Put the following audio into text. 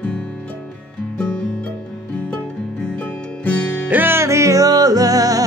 Radiola.